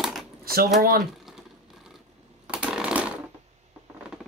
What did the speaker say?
Silver one.